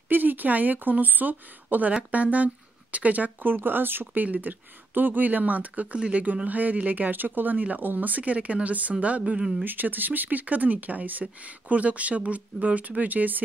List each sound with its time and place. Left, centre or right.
0.1 s speech: right
3.4 s speech: right
5.9 s speech: right
6.4 s speech: right
9.7 s speech: right